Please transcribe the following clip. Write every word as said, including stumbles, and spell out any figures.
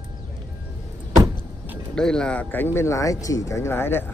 Đây là cánh bên lái, chỉ cánh lái đấy.